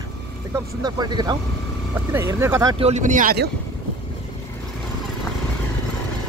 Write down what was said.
एकदम सुन्दर पर्यटकीय ठाउँ। अस्ति नै हेर्ने कथा टोली पनि आएको थियो।